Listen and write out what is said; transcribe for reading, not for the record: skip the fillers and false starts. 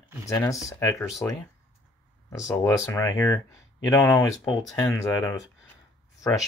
Dennis Eckersley. This is a lesson right here. You don't always pull 10s out of fresh